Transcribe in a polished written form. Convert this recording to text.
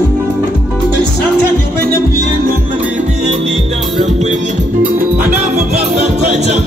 Nhyira deɛ ɔbɛnya bie no ama biribi ani da abrabɔ mu. Madamfo papa kɔ agya.